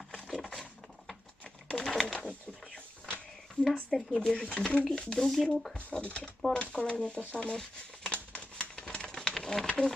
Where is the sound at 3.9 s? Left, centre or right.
Centre.